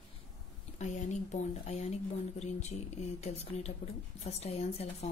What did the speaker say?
Ionic bond గురించి తెలుసుకునేటప్పుడు first ions ఎలా form